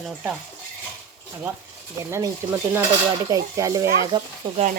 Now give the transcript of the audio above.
കേട്ടോ. അപ്പോൾ എന്നെ നീക്കുമ്പോഴത്തേനും ആ പരിപാടി കഴിച്ചാൽ വേഗം സുഖമാണ്.